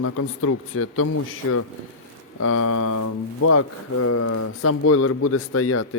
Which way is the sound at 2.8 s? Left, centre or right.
Left.